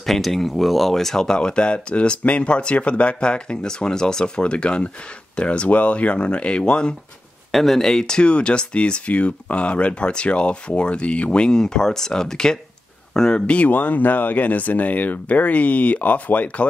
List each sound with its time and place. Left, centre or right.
0.0 s speech: centre; by 7.0 s left
7.5 s speech: centre
13.5 s speech: left